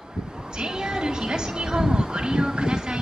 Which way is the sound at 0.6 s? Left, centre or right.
Centre.